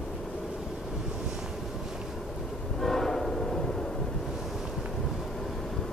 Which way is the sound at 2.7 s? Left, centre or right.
Centre.